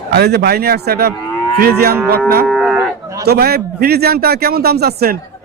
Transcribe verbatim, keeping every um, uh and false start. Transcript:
আর এই যে ভাই নিয়ে আসছে একটা ফ্রিজিয়ান বকনা। তো ভাই, ফ্রিজিয়ানটা কেমন দাম চাচ্ছেন?